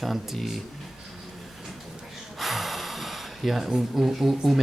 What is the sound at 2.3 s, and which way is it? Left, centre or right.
Gasp, centre.